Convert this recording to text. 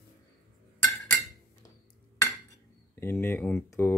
Ini untuk